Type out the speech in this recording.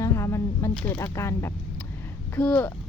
นะคะ มันเกิดอาการแบบ คือ